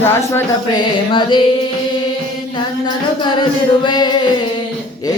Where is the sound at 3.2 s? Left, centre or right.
Centre.